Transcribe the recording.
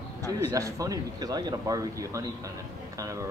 Dude, that's funny because I get a barbecue honey kind of a.